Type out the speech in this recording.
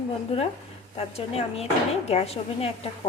বন্ধুরা, তার জন্য আমি এখানে গ্যাস ওভেনে একটা